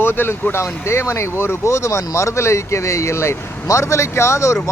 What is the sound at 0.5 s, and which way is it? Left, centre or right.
Speech, left.